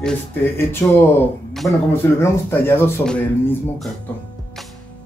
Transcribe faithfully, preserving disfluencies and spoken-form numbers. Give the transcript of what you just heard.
este, hecho, bueno, como si lo hubiéramos tallado sobre el mismo cartón.